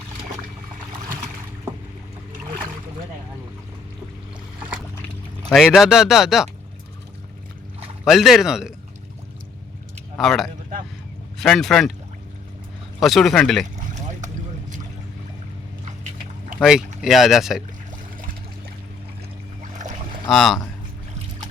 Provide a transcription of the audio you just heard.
ഇതാ ഇതാ ഇതാ ഇതാ വലുതായിരുന്നു അത്. അവിടെ ഫ്രണ്ട് ഫ്രണ്ട്, കുറച്ചുകൂടി ഫ്രണ്ടില്ലേ? വൈ യാ, ഇതാ സൈഡ്. ആ.